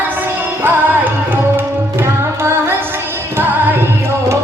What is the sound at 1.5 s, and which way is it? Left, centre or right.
Tabla, right.